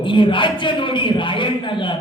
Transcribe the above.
ಈ ರಾಜ್ಯ ನೋಡಿ ರಾಯಣ್ಣಗ.